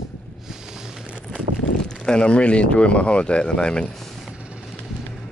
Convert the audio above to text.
And I'm really enjoying my holiday at the moment.